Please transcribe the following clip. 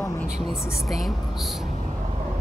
Principalmente nesses tempos.